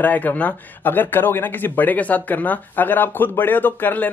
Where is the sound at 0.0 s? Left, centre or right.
Left.